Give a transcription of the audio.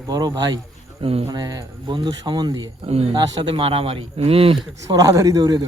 বড় ভাই মানে বন্ধুর সমন দিয়ে তার সাথে মারামারি, সরাধরি দৌড়ে।